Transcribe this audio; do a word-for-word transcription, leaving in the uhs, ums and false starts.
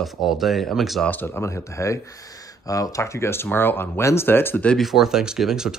All day. I'm exhausted. I'm gonna hit the hay. Uh, I'll talk to you guys tomorrow on Wednesday. It's the day before Thanksgiving, so.